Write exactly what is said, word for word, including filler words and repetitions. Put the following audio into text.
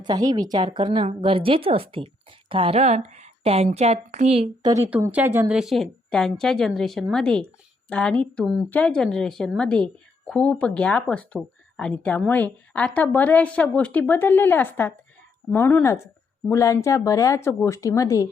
चाही विचार करणं गरजेचं असते, कारण त्यांच्यातली तरी तुमच्या जनरेशन, त्यांच्या जनरेशनमध्ये आणि तुमच्या जनरेशनमध्ये खूप गॅप असतो आणि त्यामुळे आता बऱ्याचशा गोष्टी बदललेल्या असतात. म्हणूनच मुलांच्या बऱ्याच गोष्टीमध्ये.